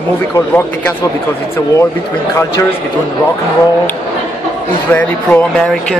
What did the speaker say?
Movie called Rock the Kasbah because it's a war between cultures, between rock and roll, Israeli pro-American.